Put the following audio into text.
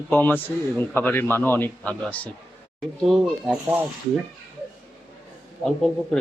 কম আছে এবং খাবারের মানও অনেক ভালো আছে। যেহেতু একা আছি, অল্প অল্প করে।